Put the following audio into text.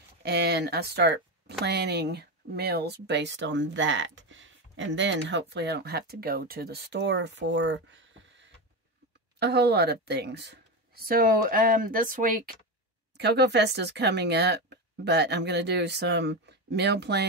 And I start planning meals based on that. And then hopefully I don't have to go to the store for a whole lot of things. So this week, CoCoFEST is coming up, but I'm going to do some meal